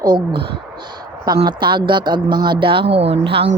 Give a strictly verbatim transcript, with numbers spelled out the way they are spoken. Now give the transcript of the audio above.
Og pangatagak ag mga dahon.